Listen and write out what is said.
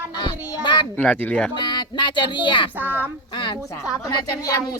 บ้าน นาจิเลีย นาจเรีย 13 หมู่ 13 นาจเรียหมู่